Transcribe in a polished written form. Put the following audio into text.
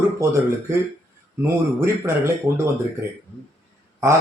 போதகர்களுக்கு 100 உறுப்பினர்களை கொண்டு வந்திருக்கிறேன்.